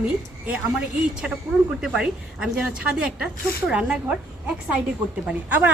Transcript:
আমার এই ইচ্ছাটা পূরণ করতে পারি, আমি যেন ছাদে একটা ছোট্ট রান্নাঘর এক সাইডে করতে পারি। আবার।